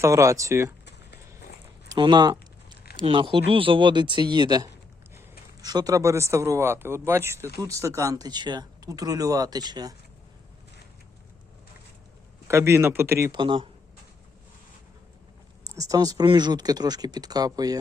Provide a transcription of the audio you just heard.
Реставрацію. Вона на ходу заводиться, їде. Що треба реставрувати? От бачите, тут стакан тече, тут рульова тече. Кабіна потріпана. Там з проміжутки трошки підкапує.